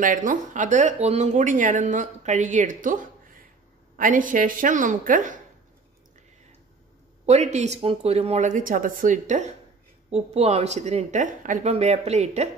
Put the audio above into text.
ഉണ്ടായിരുന്നു, അത് ഒന്നും കൂടി ഞാനൊന്ന് കഴുകിയെടുത്തു. അതിനുശേഷം നമുക്ക് 1 ടീസ്പൂൺ കുരുമുളക് ചതച്ചിട്ട് ഉപ്പും ആവശ്യത്തിനിട്ട് അല്പം വേപ്പിലയിട്ട്.